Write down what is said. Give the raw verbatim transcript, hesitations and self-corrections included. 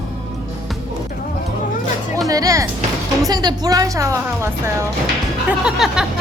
오늘은 동생들 bridal shower 하러 왔어요.